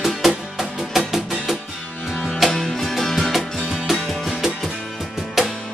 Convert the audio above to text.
(no speech)